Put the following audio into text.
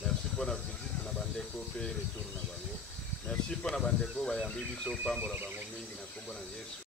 Merci mpona visite na bandeko mpe retour na bango. Merci mpona bandeko bayambi biso, pambola bango mingi na nkombo na Yesu.